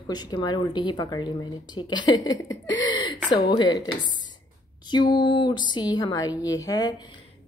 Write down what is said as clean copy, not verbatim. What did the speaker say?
खुशी के मारे उल्टी ही पकड़ ली मैंने, ठीक है। So here it is, cute सी हमारी ये है।